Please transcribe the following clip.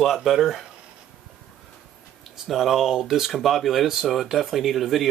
A lot better. It's not all discombobulated, so it definitely needed a video.